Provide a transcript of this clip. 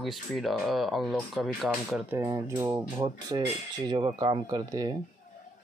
Speed unlock का भी काम करते हैं, जो बहुत से चीज़ों का काम करते हैं।